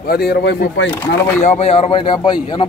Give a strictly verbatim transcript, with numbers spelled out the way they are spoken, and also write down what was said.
పది, ఇరవై, ముప్పై, నలభై, యాభై, అరవై, డెబ్బై, ఎనభై.